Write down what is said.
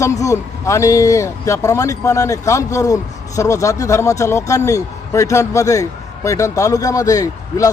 समजून आणि त्या प्रामाणिकपणाने काम करून सर्व जाती धर्माच्या लोकांनी पैठणमध्ये, पैठण तालुक्यामध्ये विलास.